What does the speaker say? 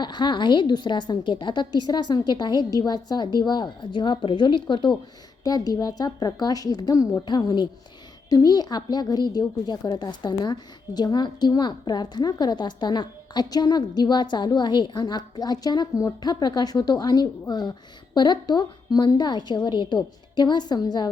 हा आहे दुसरा संकेत. आता तिसरा संकेत आहे दिवा जेव्हा प्रज्वलित करतो त्या दिव्याचा प्रकाश एकदम मोठा होणे. तुम्ही आपल्या घरी देवपूजा करत असताना जेव्हा किंवा प्रार्थना करत असताना अचानक दिवा चालू आहे आणि अचानक मोठा प्रकाश होतो आणि परत तो मंद आचेवर येतो, तेव्हा समजावे.